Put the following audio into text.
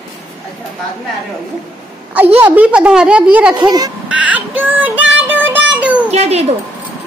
अच्छा, बाद में आ रहे हो? ये अभी पधारे, अभी रखे। क्या दे दो?